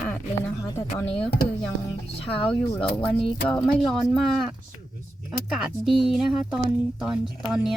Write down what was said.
อาดเลยนะคะ แต่ตอนนี้ก็คือยังเช้าอยู่แล้ววันนี้ก็ไม่ร้อนมาก อากาศดีนะคะ ตอนนี้